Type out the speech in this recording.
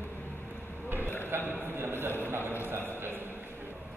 Kandi kuvugira amajyaruguru ntabwo ari Musanze just.